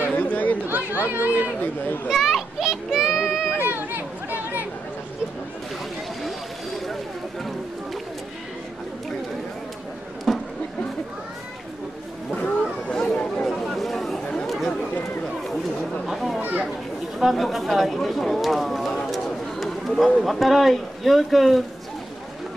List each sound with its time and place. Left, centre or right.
0.1 s chatter: left
0.7 s speech: right
2.0 s children playing: centre
3.5 s chatter: right
10.3 s a sound: centre
12.8 s chatter: centre
13.5 s chatter: centre
14.2 s chatter: centre
16.1 s a sound: centre
16.3 s children playing: right
17.2 s speech: centre